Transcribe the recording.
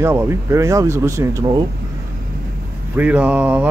ရပါပြီ။ Bearing ရပြီဆိုလို့ရှိရင်ကျွန်တော်တို့ radar က